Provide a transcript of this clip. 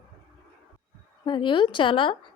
మరియు చాలా.